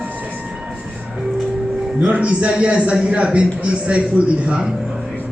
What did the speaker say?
Nur Izalia Zahira binti Saiful Idham.